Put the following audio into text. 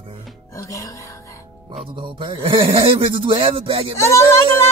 Okay. I'll do the whole packet. I ain't do half a packet, baby.